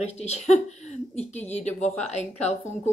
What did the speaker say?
Richtig, ich gehe jede Woche einkaufen und gucke.